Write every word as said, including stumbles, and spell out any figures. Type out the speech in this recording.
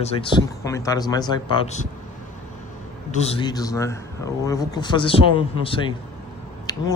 Aí de cinco comentários mais hypados dos vídeos, né? Eu, eu vou fazer só um, não sei. Um.